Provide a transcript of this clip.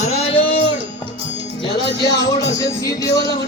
नारायण. ज्याला जे आवड असेल ती देवाला.